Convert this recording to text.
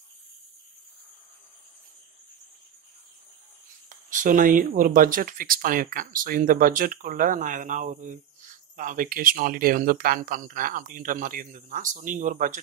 So நான் ஒரு budget fix பண்ணியிருக்கேன். ஸோ இந்த பட்ஜெட்குள்ளே நான் எதனா ஒரு வெக்கேஷன் ஹாலிடே வந்து பிளான் பண்ணுறேன் அப்படின்ற மாதிரி இருந்ததுன்னா, ஸோ நீங்கள் ஒரு பட்ஜெட்